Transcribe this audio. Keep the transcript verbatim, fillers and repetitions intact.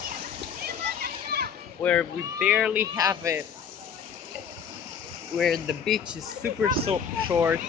Where we barely have it, where the beach is super so short.